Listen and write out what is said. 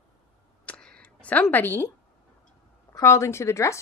Somebody crawled into the dresser.